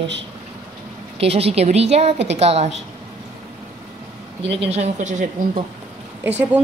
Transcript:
Es. Que eso sí que brilla, que te cagas. Dile que no sabemos qué es ese punto. Ese punto.